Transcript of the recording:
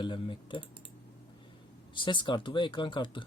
Güncellenmekte. Ses kartı ve ekran kartı.